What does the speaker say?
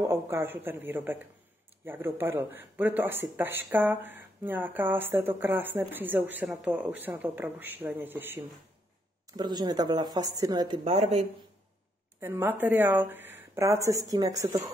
A ukážu ten výrobek, jak dopadl. Bude to asi taška nějaká z této krásné příze, už se na to opravdu šíleně těším, protože mě ta vlna fascinuje, ty barvy, ten materiál, práce s tím, jak se to